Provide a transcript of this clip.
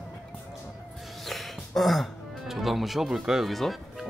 저도 한번 쉬어볼까요, 여기서?